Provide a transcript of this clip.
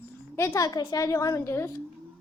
Evet arkadaşlar, devam ediyoruz.